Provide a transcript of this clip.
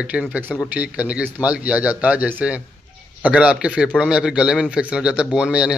Bacterial infection को ठीक करने के लिए इस्तेमाल किया जाता है। जैसे अगर आपके फेफड़ों में या फिर गले में इन्फेक्शन हो जाता है, बोन में यानी।